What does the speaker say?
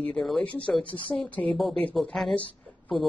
relation. So it's the same table, baseball, tennis, football,